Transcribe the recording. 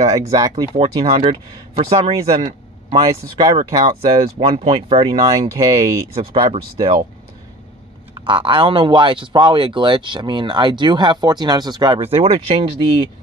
Exactly 1,400. For some reason, my subscriber count says 1.39k subscribers still. I don't know why, it's just probably a glitch. I mean, I do have 1,400 subscribers. They would have changed the